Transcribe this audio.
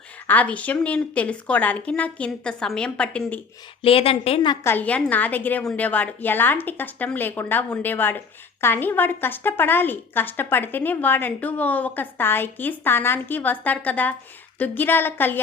ఆ విషయం నేను తెలుసుకోవడానికి నాకు ఇంత సమయం పట్టింది. లేదంటే నా కళ్యాణ్ నా దగ్గరే ఉండేవాడు, ఎలాంటి కష్టం లేకుండా ఉండేవాడు. కానీ వాడు కష్టపడాలి, కష్టపడితేనే వాడంటూ ఒక స్థాయికి స్థానానికి వస్తాడు కదా. దుగ్గిరాల కళ్యాణ్.